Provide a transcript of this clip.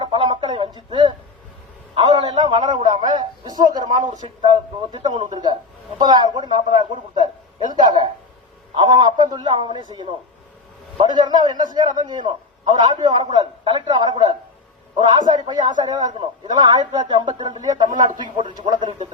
பல மக்களை வஞ்சித்து அவர்களை எல்லாம் வளர விடாம விஸ்வகர்மான்னு ஒரு திட்டம் கொண்டு வந்திருக்காரு. 30,000 கோடி 40,000 கோடி கொடுத்தாரு. எதுக்காக? அவன் அப்பன் தொழில் அவனே செய்யணும். படுகர்னா அவர் என்ன செஞ்சாரு அதான் செய்யணும். அவர் ஆர்டிஓ வரக்கூடாது, கலெக்டரா வரக்கூடாது, ஒரு ஆசாரி பையன் ஆசாரியா தான் இருக்கணும். இதெல்லாம் 1952 தமிழ்நாடு தூக்கி போட்டுருச்சு குலக்கல்வி திட்டத்தை.